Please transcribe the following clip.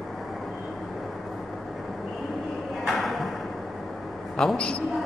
¿Vamos?